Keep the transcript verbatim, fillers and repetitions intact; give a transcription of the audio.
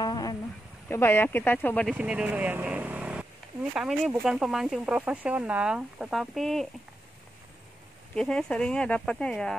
Anu. Coba ya, kita coba di sini dulu ya guys. Ini kami ini bukan pemancing profesional, tetapi biasanya seringnya dapatnya ya.